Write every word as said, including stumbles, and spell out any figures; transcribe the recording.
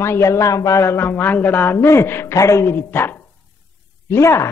எல்லாம் வாழலாம் வாங்கடான்னு கடை விரித்தார் இல்லையா?